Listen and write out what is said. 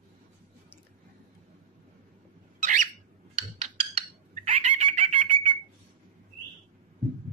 (no speech)